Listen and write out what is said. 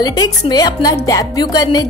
Politics में अपना debut करने।